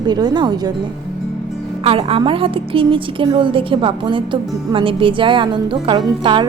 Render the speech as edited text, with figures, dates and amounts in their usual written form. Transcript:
বেরোয় না, ওই জন্যে। আর আমার হাতে creamy chicken roll দেখে বাপনের তো মানে বেজায় আনন্দ, কারণ তার